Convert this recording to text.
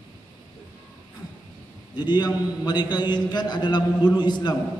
Jadi yang mereka inginkan adalah membunuh Islam.